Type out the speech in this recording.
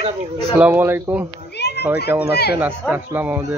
আসসালামু আলাইকুম, সবাই কেমন আছেন? আজকে আসলাম আমাদের।